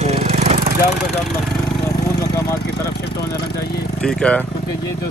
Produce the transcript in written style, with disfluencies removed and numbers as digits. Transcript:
जल्द अज जल्द महफूज मकामात की तरफ शिफ्ट हो जाना चाहिए। ठीक है। क्योंकि ये जो